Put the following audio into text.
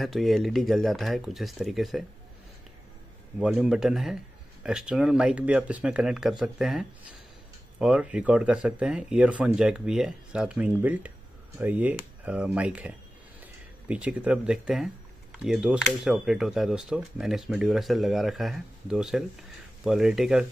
तो ये LED जल जाता है कुछ इस तरीके से। वॉल्यूम बटन है, एक्सटर्नल माइक भी आप इसमें कनेक्ट कर सकते हैं और रिकॉर्ड कर सकते हैं। ईयरफोन जैक भी है साथ में इनबिल्ट, और ये माइक है। पीछे की तरफ देखते हैं, ये दो सेल से ऑपरेट होता है दोस्तों। मैंने इसमें ड्यूरासेल लगा रखा है, दो सेल। पोलरिटी का।